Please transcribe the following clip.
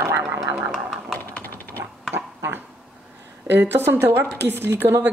To są te łapki silikonowe,